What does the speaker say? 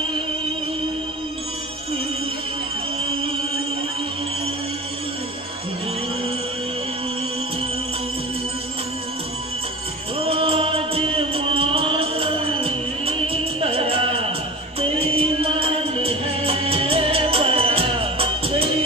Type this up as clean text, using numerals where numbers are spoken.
आज मौसम बड़ा बेईमान है, बड़ा।